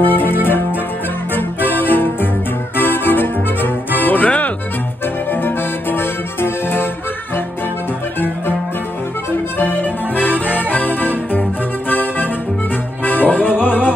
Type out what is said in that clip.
Go dance. Go, go, go, go.